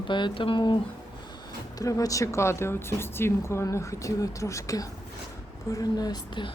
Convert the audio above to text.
Поэтому треба чекати. Оцю стінку вони хотіли трошки перенести.